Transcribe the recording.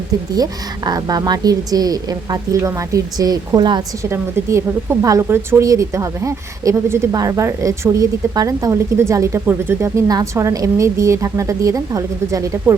দিয়ে বা মাটির যে পাতিল বা মাটির যে খোলা আছে সেটার মধ্যে দিয়ে এভাবে খুব ভালো করে ছড়িয়ে দিতে হবে। হ্যাঁ, এভাবে যদি বারবার ছড়িয়ে দিতে পারেন তাহলে কিন্তু জালিটা পড়বে। যদি আপনি না ছড়ান, এমনি দিয়ে ঢাকনাটা দিয়ে দেন তাহলে কিন্তু জালিটা পড়বে।